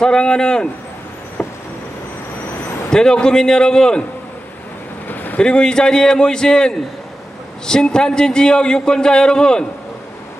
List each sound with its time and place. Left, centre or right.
0.0 s a man's voice: centre
2.9 s a man's voice: centre
5.1 s a sound: left
5.4 s a man's voice: centre